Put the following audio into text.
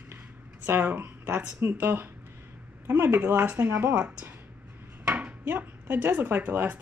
So that might be the last thing I bought. Yep, that does look like the last